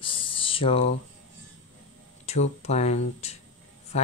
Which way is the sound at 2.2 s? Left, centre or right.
Centre.